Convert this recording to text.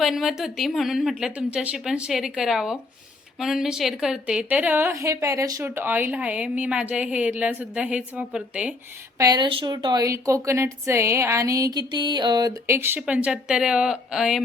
बनवत होती म्हणून म्हटलं तुमच्याशी पण शेअर करावं, म्हणून मी शेअर करते. तर हे पॅराशूट ऑइल आहे. मी माझ्या हेअरलासुद्धा हेच वापरते. पॅराशूट ऑइल कोकोनटचं आहे आणि किती 175.